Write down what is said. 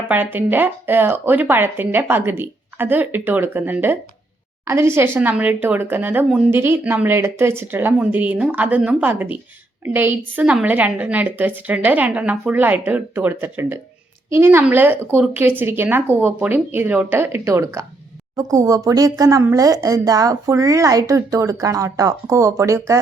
പഴത്തിന്റെ ഒരു പഴത്തിന്റെ പകുതി അത് ഇട്ട് കൊടുക്കുന്നുണ്ട്. അതിനുശേഷം നമ്മൾ ഇട്ട് കൊടുക്കുന്നത് മുന്തിരി, നമ്മൾ എടുത്തു വെച്ചിട്ടുള്ള മുന്തിരിയിൽ നിന്നും അതൊന്നും പകുതി. ഡേറ്റ്സ് നമ്മൾ രണ്ടെണ്ണം എടുത്ത് വെച്ചിട്ടുണ്ട്, രണ്ടെണ്ണം ഫുള്ളായിട്ട് ഇട്ട് കൊടുത്തിട്ടുണ്ട്. ഇനി നമ്മൾ കുറുക്കി വെച്ചിരിക്കുന്ന കൂവപ്പൊടിയും ഇതിലോട്ട് ഇട്ട് കൊടുക്കാം. അപ്പോൾ കൂവപ്പൊടിയൊക്കെ നമ്മൾ ഇതാ ഫുള്ളായിട്ട് ഇട്ട് കൊടുക്കണം കേട്ടോ. കൂവപ്പൊടിയൊക്കെ.